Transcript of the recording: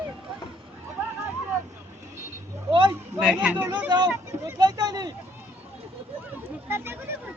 দেখেন।